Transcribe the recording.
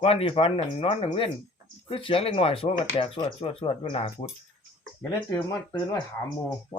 ก่อนที่ฝันนั่นนอนกลางเว็น คือเสียงเด็กน้อยโซกันแตกสวดสวดสวดอยู่หน้ากุฏิ ก็เลยตื่นมาถามหมู่